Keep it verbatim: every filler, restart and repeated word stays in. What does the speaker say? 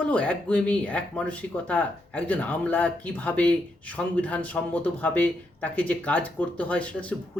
হলো একগুঁয়েমি, এক মানসিকতা। একজন আমলা কিভাবে সংবিধান সম্মতভাবে তাকে যে কাজ করতে হয় সেটা সে ভুলে।